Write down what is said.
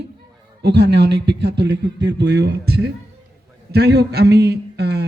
ওখানে অনেক বিখ্যাত লেখকদের বইও আছে। যাই হোক, আমি